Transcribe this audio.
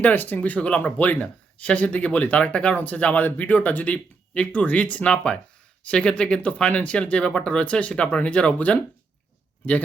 Interesting বিষয়গুলো আমরা বলি না, শেষের দিকে বলি। তার একটা কারণ হচ্ছে যে আমাদের ভিডিওটা যদি একটু রিচ না পায়, সেক্ষেত্রে কিন্তু ফাইন্যান্সিয়াল যে ব্যাপারটা রয়েছে সেটা আপনারা নিজেরাও বুঝেন যে।